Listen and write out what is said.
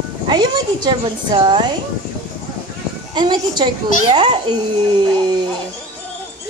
Are you my teacher, Bonsoy? And my teacher, Kuya? Eh.